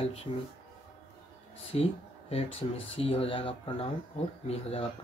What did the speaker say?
Helps me, she hates me, she हो जाएगा pronoun और मी हो जाएगा।